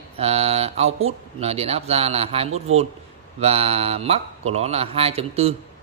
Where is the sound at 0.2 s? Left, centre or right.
Centre.